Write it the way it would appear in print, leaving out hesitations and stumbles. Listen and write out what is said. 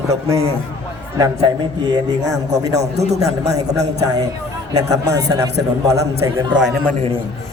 ปรบมือนำใจไม่เพียงดีงามของพี่น้องทุกๆท่านมาให้กำลังใจนะครับมาสนับสนุนหมอลำใจเกินร้อยในมื้อนี้